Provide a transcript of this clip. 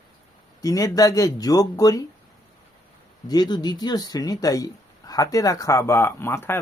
তিনের দাগে যোগ করি, যেহেতু দ্বিতীয় শ্রেণী তাই হাতে রাখা বা মাথায়।